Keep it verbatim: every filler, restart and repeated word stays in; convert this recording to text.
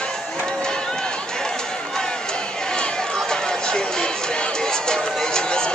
How about our cheerleaders down there, Spartan Nation? Let's